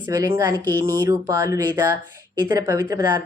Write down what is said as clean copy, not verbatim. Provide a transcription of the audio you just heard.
శివలింగానికి నీరు, పాలు లేదా ఇతర పవిత్ర పదార్థాలు.